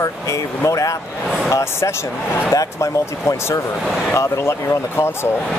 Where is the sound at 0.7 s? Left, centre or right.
Left.